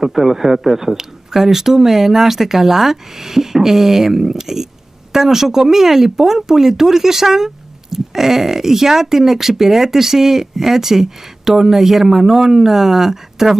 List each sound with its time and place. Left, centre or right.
0.0 s speech: centre